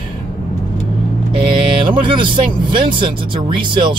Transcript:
And I'm going to go to St. Vincent's. It's a resale